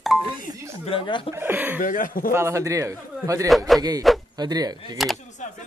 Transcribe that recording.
O Branco gravou. Fala, Rodrigo. Rodrigo, cheguei. Rodrigo, cheguei.